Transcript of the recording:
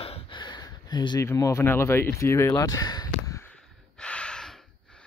Here's even more of an elevated view here, lad.